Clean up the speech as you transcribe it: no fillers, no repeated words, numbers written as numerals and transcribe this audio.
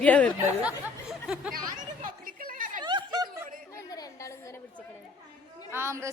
വരുന്നത്. രണ്ടാളും ഇങ്ങനെ പിടിച്ചിക്കണേ.